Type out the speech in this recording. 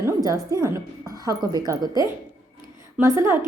ಜಾಸ್ತಿ ಹಾಕೋಬೇಕಾಗುತ್ತೆ. ಮಸಾಲ ಹಾಕಿ.